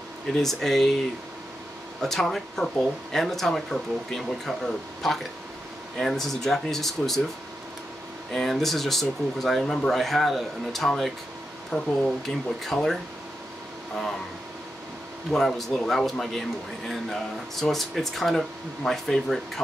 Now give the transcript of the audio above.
It is a Atomic Purple and Atomic Purple Game Boy Pocket, and this is a Japanese exclusive. And this is just so cool because I remember I had an Atomic Purple Game Boy Color when I was little. That was my Game Boy, and so it's kind of my favorite.